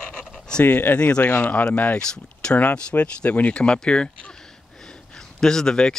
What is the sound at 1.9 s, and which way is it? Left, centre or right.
Speech, left.